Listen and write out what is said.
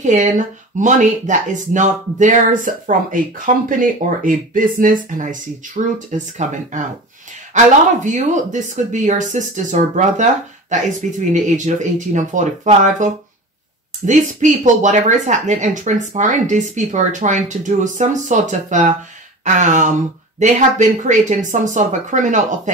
Money that is not theirs from a company or a business, and I see truth is coming out. A lot of you, this could be your sisters or brother that is between the age of 18 and 45. These people, whatever is happening and transpiring, these people are trying to do some sort of a, they have been creating some sort of a criminal offense.